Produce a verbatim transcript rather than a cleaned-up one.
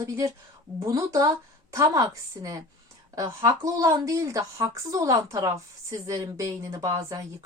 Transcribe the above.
Bunu da tam aksine e, haklı olan değil de haksız olan taraf sizlerin beynini bazen yıkar.